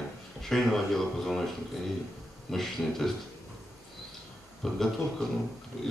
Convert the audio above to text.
Шейного отдела позвоночника и мышечный тест. Подготовка, ну,